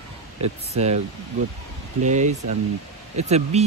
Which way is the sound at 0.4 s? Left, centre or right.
Centre.